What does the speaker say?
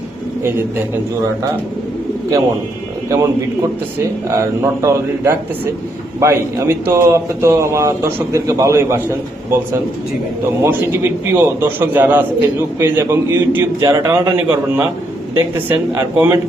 এই যে দেখেন জোড়াটা কেমন কেমন বিট করতেছে, আর নটটা অলরেডি ডাকতেছে। ভাই, আপনি তো আমার দর্শকদেরকে ভালোই বাসেন বলছেন। জি ভাই। তো মহসিন টিভির প্রিয় দর্শক যারা আছে, ফেসবুক পেজ এবং ইউটিউব যারা টানাটানি করবেন না, দেখতেছেন আর কমেন্ট।